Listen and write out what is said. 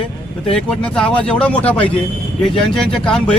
तर त्या एकवटण्याचा आवाज एवढा मोठा पाहिजे की ज्यांच्या ज्यांचे कान.